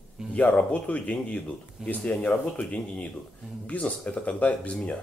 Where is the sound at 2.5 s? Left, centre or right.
Left.